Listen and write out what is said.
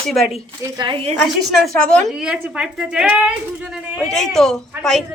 বাড়ি আসিস না শ্রাবণ। ওইটাই তো পাইপ।